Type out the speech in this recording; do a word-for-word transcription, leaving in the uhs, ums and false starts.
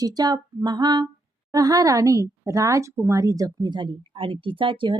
तिच्या महाप्रहाराने राजकुमारी जखमी झाली आणि तिचा चेहरा.